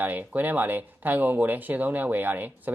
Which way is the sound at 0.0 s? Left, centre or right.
Right.